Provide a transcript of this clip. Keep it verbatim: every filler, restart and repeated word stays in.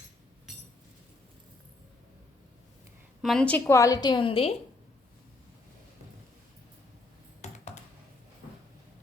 మంచి క్వాలిటీ ఉంది.